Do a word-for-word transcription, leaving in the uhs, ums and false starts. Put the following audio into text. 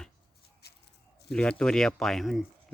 เหลือตัวเดียวปล่อยมัน